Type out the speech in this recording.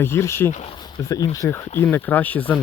Гірші за інших і не кращі за них.